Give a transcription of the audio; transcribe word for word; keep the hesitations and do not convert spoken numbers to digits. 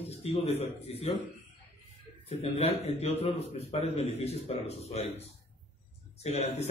Testigos de su adquisición, se tendrán, entre otros, los principales beneficios para los usuarios. Se garantizará.